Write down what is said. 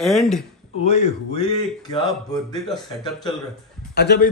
And ओए हुए क्या बर्थडे का सेटअप चल रहा है। अच्छा भाई।